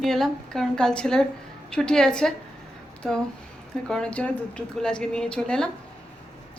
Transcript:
নিয়ে এলাম, কারণ কাল ছেলের ছুটি আছে, তো এই কারণের জন্য দুধ টুধগুলো আজকে নিয়ে চলে এলাম।